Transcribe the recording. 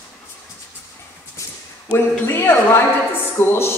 When Leah arrived at the school,